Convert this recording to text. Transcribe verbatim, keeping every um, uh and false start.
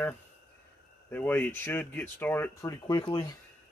That way it should get started pretty quickly.